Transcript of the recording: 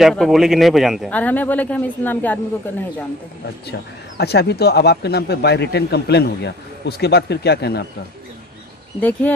आपको बोले कि नहीं पहचानते हैं? और हमें बोले कि हम इस नाम के आदमी को नहीं जानते हैं। अच्छा, अभी तो अब आपके नाम पे bye written complain हो गया, उसके बाद फिर क्या कहना आपका? देखिए।